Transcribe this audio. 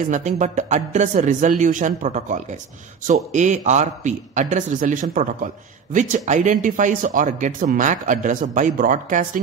Is nothing but address resolution protocol, guys. So ARP, address resolution protocol, which identifies or gets a MAC address by broadcasting.